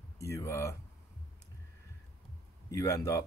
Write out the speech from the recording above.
You end up